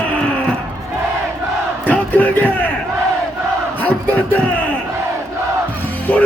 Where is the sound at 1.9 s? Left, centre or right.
Left.